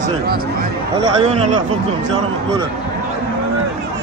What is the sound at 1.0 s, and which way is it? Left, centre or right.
Speech, centre.